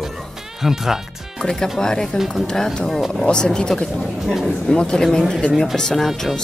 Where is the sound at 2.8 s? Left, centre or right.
Centre.